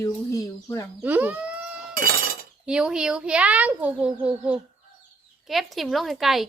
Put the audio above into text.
หิวหิวผู้หลัง หิวหิวเพียงผู้ผู้ผู้ผู้เก็บทิมลงให้ไก่